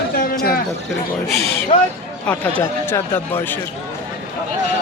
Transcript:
4 দাঁত করে বয়স, 8,000, 4 দাঁত বয়সের।